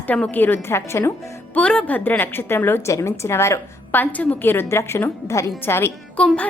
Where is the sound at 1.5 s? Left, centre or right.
Centre.